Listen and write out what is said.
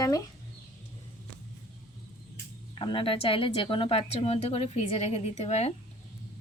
আপনারা চাইলে যে কোনো পাত্রের মধ্যে করে ফ্রিজে রেখে দিতে পারেন।